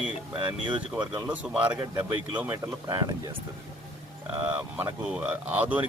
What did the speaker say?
నియోజకవర్గంలో సుమారుగా 70 కిలోమీటర్లు ప్రయాణం చేస్తుంది. మనకు ఆదోని.